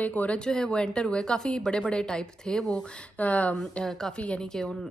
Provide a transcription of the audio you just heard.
एक औरत जो है वो एंटर हुए, काफ़ी बड़े बड़े टाइप थे वो, काफ़ी यानी कि उन।